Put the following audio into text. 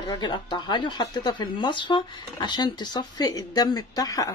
الراجل قطعها لي وحطيتها في المصفى عشان تصفي الدم بتاعها.